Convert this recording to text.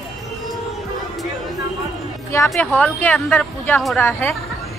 यहाँ पे हॉल के अंदर पूजा हो रहा है।